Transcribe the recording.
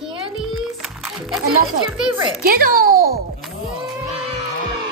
Candies. It's your favorite. Skittles.